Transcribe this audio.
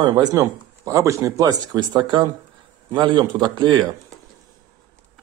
Возьмем обычный пластиковый стакан, нальем туда клея.